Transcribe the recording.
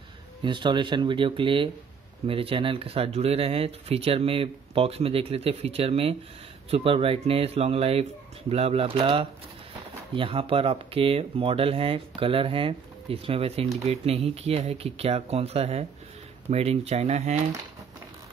Installation video के लिए मेरे चैनल के साथ जुड़े रहें। फीचर में बॉक्स में देख लेते हैं। फीचर में super brightness, long life, blah blah blah. यहाँ पर आपके मॉडल हैं, कलर हैं। इसमें वैसे इंडिकेट नहीं किया है कि क्या कौन सा है। मेड इन चाइना है।